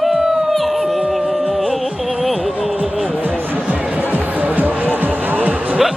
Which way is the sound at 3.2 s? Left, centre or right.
Right.